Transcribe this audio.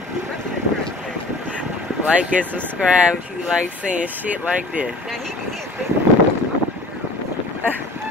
Like and subscribe if you like seeing shit like this. Now he can get.